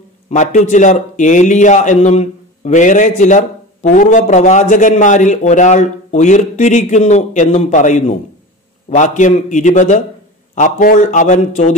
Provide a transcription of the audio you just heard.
മറ്റു ചിലർ ഏലിയ എന്നും വേറെ ചിലർ പൂർവ്വപ്രവാചകന്മാരിൽ ഒരാൾ ഉയിർത്തിരിക്കുന്നു എന്നും പറയുന്നു. വാക്യം 20. അപ്പോൾ അവൻ ചോദിച്ചു.